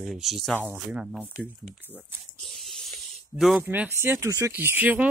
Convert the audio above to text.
J'ai ça rangé maintenant en plus, donc voilà. Donc merci à tous ceux qui suivront.